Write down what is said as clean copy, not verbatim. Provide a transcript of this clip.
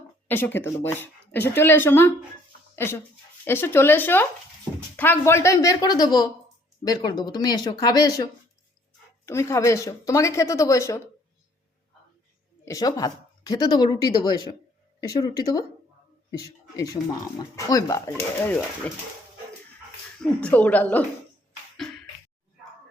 এসো, খেতে দেবো, এসো এসো, চলে এসো মা, এসো এসো, চলে এসো। থাক, বলটা আমি বের করে দেবো, বের করে দেবো, তুমি এসো, খাবে এসো, তুমি খাবে এসো, তোমাকে খেতে দেবো, এসো এসো, ভাত খেতে দেবো, রুটি দেবো, এসো এসো, রুটি দেবো, এসো এসো মা আমার। ওই বাবলে, ওই বাবলে, দৌড়ালো।